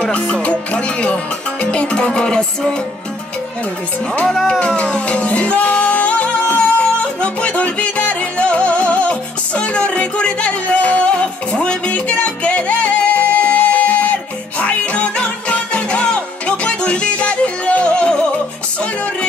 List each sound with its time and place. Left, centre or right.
0.0 s music: left
4.6 s music: left